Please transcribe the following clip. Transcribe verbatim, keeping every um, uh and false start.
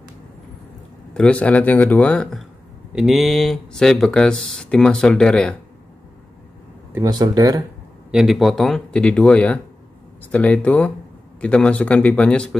Terus alat yang kedua, ini saya bekas timah solder ya. Timah solder yang dipotong jadi dua ya. Setelah itu kita masukkan pipanya seperti